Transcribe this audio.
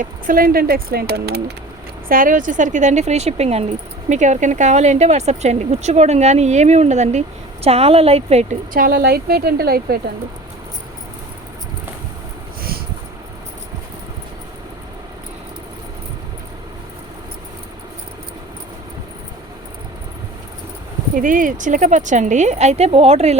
Excellent అంటే excellent ఉందండి. శారీ వచ్చేసరికి ఇదండి, ఫ్రీ షిప్పింగ్ అండి. మీకు ఎవరికైనా కావాలి అంటే వాట్సాప్ చేయండి. గుచ్చుకోవడం కానీ ఏమీ ఉండదండి. చాలా లైట్ వెయిట్, చాలా లైట్ వెయిట్ అంటే లైట్ వెయిట్ అండి. ఇది చిలక పచ్చ అండి. అయితే బార్డర్ ఇలా.